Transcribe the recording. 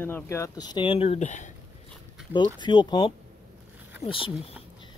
And I've got the standard boat fuel pump with some